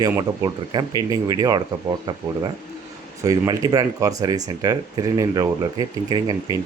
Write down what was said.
மட்டும் போட்டிருக்கேன். Painting video அடுத்த பார்ட்டில் போடுவேன். ஸோ இது multi brand car service centre, திருநின்றவூரில் இருக்குது. Tinkering and paint.